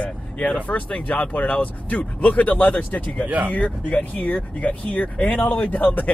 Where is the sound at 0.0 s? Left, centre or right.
Left.